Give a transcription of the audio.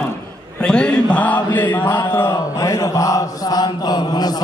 प्रेम भावले मात्र वैरभाव शान्त हुन।